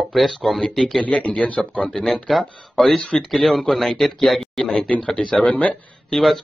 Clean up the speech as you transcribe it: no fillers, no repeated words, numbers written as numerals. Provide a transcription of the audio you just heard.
Oppressed community के लिए Indian सब कॉन्टिनेंट का, और इस फीट के लिए उनको नाइटेड किया गया 1937 में। He was